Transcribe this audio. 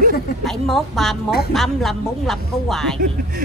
71, 31, 85, 45 có hoài.